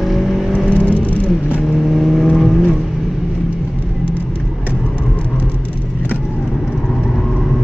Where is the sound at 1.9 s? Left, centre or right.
Centre.